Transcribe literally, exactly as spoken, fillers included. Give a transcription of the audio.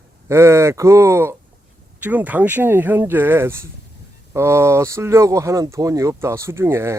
에, 그 지금 당신이 현재 어, 쓰려고 하는 돈이 없다, 수중에.